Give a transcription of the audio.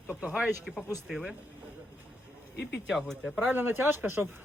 Тобто гаєчки попустили і підтягуєте. Правильна натяжка, щоб